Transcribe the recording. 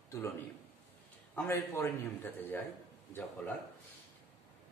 তুলনীয়। আমরা এর পরের নিয়মটাতে যাই, জফলার।